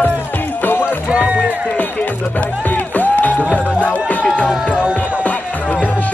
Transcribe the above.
So what's wrong with taking the back streets? You'll never know if you don't go. You'll never.